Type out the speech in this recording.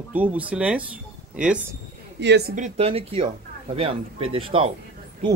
Turbo Silêncio, esse e esse Britânia aqui, ó. Tá vendo? De pedestal.